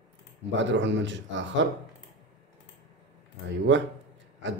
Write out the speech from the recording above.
ومن بعد نروحوا لمنتج آخر. أيوه.